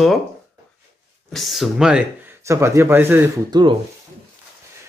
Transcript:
Su madre, esa zapatilla parece del futuro.